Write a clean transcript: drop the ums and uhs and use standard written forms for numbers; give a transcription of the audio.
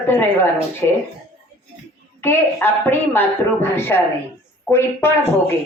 રહેવાનું છે કે આપણી માતૃભાષાને કોઈ પણ ભોગે.